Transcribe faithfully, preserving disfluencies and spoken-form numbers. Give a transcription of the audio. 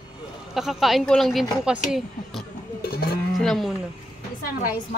Kakakain ko lang din po kasi. Sila muna. Isang rice.